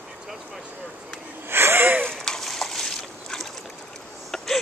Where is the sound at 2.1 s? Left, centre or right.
Centre.